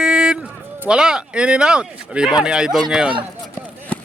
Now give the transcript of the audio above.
Wala. In and out. Rebound ni Idol ngayon.